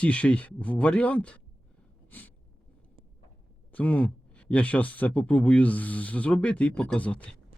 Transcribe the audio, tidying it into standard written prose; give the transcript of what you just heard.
Варіант. Тому я зараз це попробую зробити і показати.